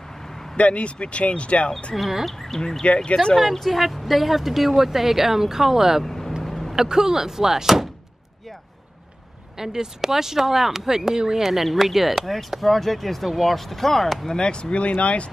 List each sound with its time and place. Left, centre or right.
0.2 s vehicle: centre
0.6 s speech: left
2.0 s speech: centre
2.2 s speech: centre
2.8 s speech: left
3.5 s speech: centre
6.0 s vehicle: centre
6.7 s speech: centre
9.6 s speech: right
11.6 s speech: centre
14.4 s speech: left